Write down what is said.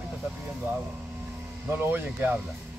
Está pidiendo agua. No lo oyen que habla.